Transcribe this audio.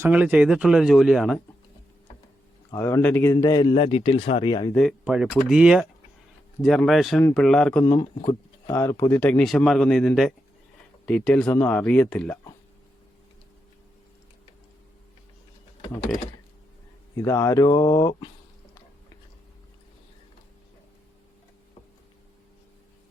വർഷങ്ങൾ ചെയ്തിട്ടുള്ളൊരു ജോലിയാണ്. അതുകൊണ്ട് എനിക്കിതിന്റെ എല്ലാ ഡീറ്റെയിൽസും അറിയാം. ഇത് പുതിയ ജനറേഷൻ പിള്ളേർക്കൊന്നും പുതിയ ടെക്നീഷ്യന്മാർക്കൊന്നും ഇതിന്റെ ഡീറ്റെയിൽസൊന്നും അറിയത്തില്ല. ഓക്കെ, ഇതാരോ.